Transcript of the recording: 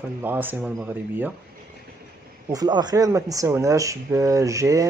العاصمة المغربية. وفي الأخير ما تنسوناش ب j'aime.